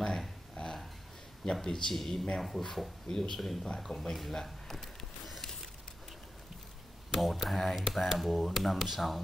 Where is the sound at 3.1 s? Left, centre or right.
Left.